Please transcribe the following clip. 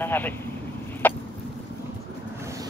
Have it.